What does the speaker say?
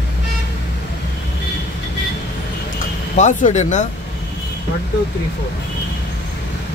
Password என்ன? 1234.